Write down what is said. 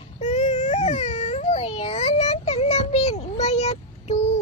Kuya, natan na bayat to.